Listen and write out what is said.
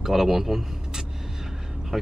God, I want one. How